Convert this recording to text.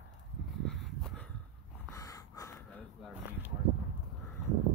Yeah, this is our main park.